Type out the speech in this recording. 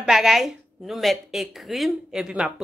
Bagay, nou mèt ekri m, epi m ap.